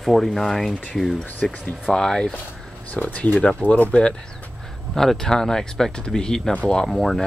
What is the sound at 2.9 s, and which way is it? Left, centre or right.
Speech, left.